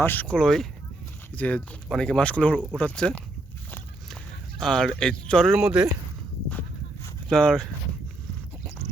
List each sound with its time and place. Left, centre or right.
0.0 s speech: left
0.3 s speech: centre
1.4 s speech: left
5.5 s speech: centre
7.3 s speech: centre